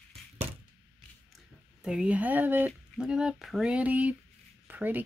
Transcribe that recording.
There you have it. Look at that pretty, pretty.